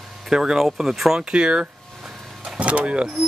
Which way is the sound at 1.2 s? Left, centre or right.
Centre.